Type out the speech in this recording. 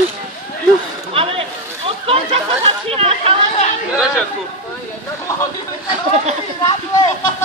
Ale od konca sa začína, chalani. Od začiatku.